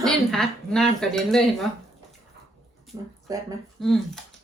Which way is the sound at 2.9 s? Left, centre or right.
Centre.